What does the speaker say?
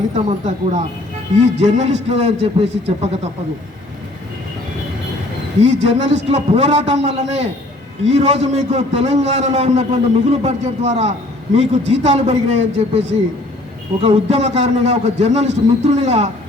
ఫలితం అంతా కూడా ఈ జర్నలిస్టులే అని చెప్పేసి చెప్పక తప్పదు. ఈ జర్నలిస్టుల పోరాటం వల్లనే ఈరోజు మీకు తెలంగాణలో ఉన్నటువంటి మిగులు బడ్జెట్ ద్వారా మీకు జీతాలు పెరిగినాయని చెప్పేసి ఒక ఉద్యమకారునిగా, ఒక జర్నలిస్ట్ మిత్రునిగా.